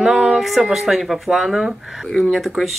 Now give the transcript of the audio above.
Но все пошло не по плану. И у меня такое.